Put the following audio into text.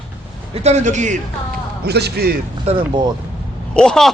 일단은 여기 보시다시피 일단은 뭐. 와.